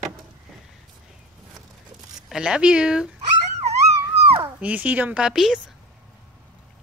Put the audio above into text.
I love you. You see them puppies?